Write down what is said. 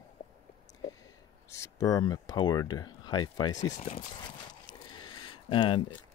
Sperm-powered hi-fi systems. And